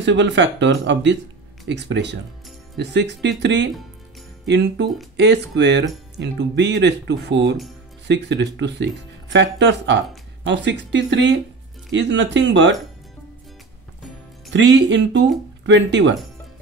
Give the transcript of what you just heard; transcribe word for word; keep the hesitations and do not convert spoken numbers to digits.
Possible factors of this expression. sixty-three into a square into b raised to four, six raised to six. Factors are, now sixty-three is nothing but three into twenty-one.